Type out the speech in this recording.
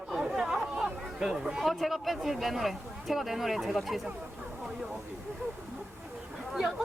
제가 내 노래. 제가 내 노래 제가 뒤에서.